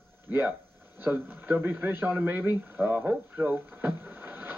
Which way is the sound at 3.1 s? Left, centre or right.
Right.